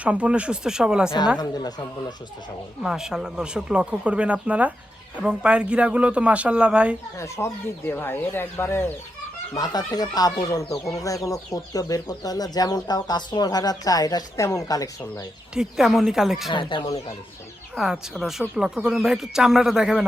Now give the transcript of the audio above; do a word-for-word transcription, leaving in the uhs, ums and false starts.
সম্পূর্ণ সুস্থ সবল আছে হ্যাঁ, না? আলহামদুলিল্লাহ সম্পূর্ণ সুস্থ সবল। মাশাআল্লাহ, দর্শক লক্ষ্য করবেন আপনারা। এবং পায়ের গিরাগুলো তো মাশাআল্লাহ ভাই। হ্যাঁ, সব দিক দিয়ে ভাই, এর একবারে মাথা থেকে পা পর্যন্ত কোনো জায়গায় কোনো খুঁত কেউ বের করতে হয় না, যেমনটা কাস্টমার ভাইরা চায় এটা তেমন কালেকশন ভাই। ঠিক তেমনই কালেকশন। হ্যাঁ, তেমনই কালেকশন। আচ্ছা দর্শক লক্ষ্য করবেন ভাই, একটু চামড়াটা দেখাবেন।